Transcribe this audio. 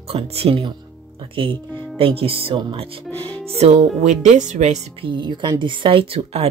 Continue. Okay, thank you so much. So with this recipe, you can decide to add